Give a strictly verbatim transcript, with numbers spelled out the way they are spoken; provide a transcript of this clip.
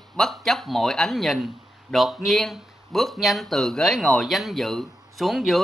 Bất chấp mọi ánh nhìn, đột nhiên bước nhanh từ ghế ngồi danh dự xuống dưới.